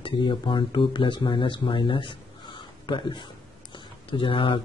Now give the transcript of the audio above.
3/2 plus minus minus 12। तो जनाब।